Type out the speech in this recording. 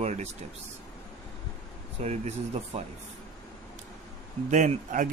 Steps. Sorry, this is the 5. Then again.